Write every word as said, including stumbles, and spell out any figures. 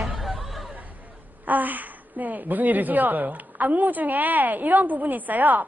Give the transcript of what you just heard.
아, 네. 무슨 일이 드디어 있었을까요? 안무 중에 이런 부분이 있어요.